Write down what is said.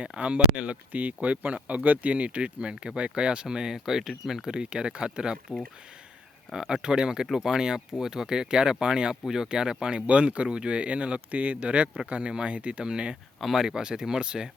આંબાને લગતી કોઈપણ અગત્યની ટ્રીટમેન્ટ કે ભાઈ કયા સમયે કઈ ટ્રીટમેન્ટ કરવી, ક્યારે ખાતર આપવું, અઠવાડિયામાં કેટલું પાણી આપવું અથવા કે ક્યારે પાણી આપવું જોઈએ, ક્યારે પાણી બંધ કરવું જોઈએ, એને લગતી દરેક પ્રકારની માહિતી તમને અમારી પાસેથી મળશે.